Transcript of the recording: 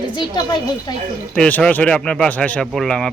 যেটা পাই ভাই তাই করি। তো সরাসরি আপনার বাসায় এসে পড়লাম।